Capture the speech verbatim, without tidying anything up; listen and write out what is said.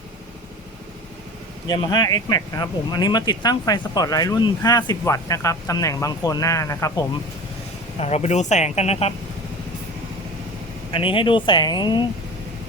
Yamaha X-Max นะครับผม อันนี้มาติดตั้งไฟสปอตไลท์รุ่น ห้าสิบ วัตต์นะครับ ตำแหน่งบังโคลนหน้านะครับผม อ่าเราไปดูแสงกันนะครับ อันนี้ให้ดูแสง